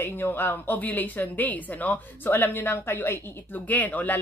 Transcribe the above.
Inyong ovulation days, ano? So, alam nyo nang kayo ay iitlogin o.